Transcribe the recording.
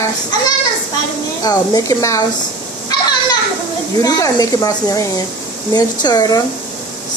I'm not no Spider-Man. Oh, Mickey Mouse. I don't know Mickey You do got Mickey Mouse in your hand. Ninja Turtle.